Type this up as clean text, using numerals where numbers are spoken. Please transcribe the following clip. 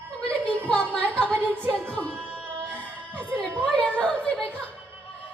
มันไม่ได้มีความหมายต่อแผ่นดินเชียงของ แต่เสด็จพ่ออย่าลืมสิไหมคะ